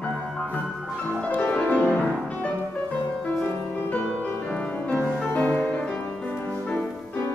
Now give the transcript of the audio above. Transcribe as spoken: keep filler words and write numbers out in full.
(no speech)